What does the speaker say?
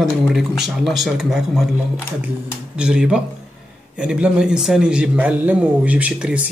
غادي نوريكم ان شاء الله، نشارك معكم هاد التجربة، يعني بلا ما الإنسان يجيب معلم ويجيب شي.